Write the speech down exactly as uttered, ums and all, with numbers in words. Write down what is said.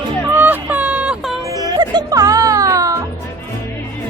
새똥 봐.